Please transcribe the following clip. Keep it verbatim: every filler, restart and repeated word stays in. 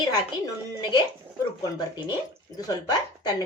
ನೀರು ಹಾಕಿ ನುಣ್ಣಗೆ ರುಬ್ಕೊಂಡು ಬರ್ತೀನಿ. ಇದು ಸ್ವಲ್ಪ ತಣ್ಣಗೆ.